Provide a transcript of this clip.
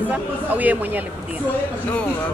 Au yeye mwenyewe alikudia? No.